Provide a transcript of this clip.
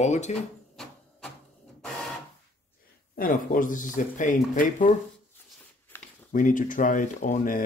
Quality. And of course this is a paint paper. We need to try it on a